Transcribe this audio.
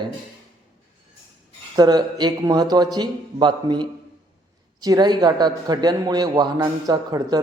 तर एक महत्त्वाची बातमी, चिराई घाटात खड्ड्यांमुळे वाहनांचा खडतर.